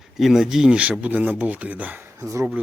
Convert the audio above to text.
І надійніше буде на болти. Да. Зроблю.